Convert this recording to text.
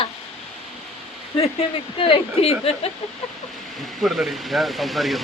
നിക്ക് wait ചെയ്ത്. ഇപ്പൊ ഇടലടി, ഞാൻ സംസാരിക്കാം.